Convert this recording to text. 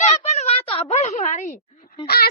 પણ વાત સાંભળ મારી. આ.